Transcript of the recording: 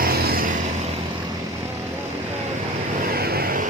(no speech)